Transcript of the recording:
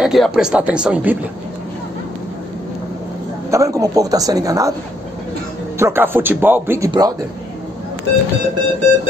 É que ia prestar atenção em Bíblia? Tá vendo como o povo está sendo enganado? Trocar futebol, Big Brother.